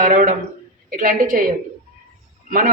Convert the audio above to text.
అరవడం ఇట్లాంటివి చేయొద్దు. మనం.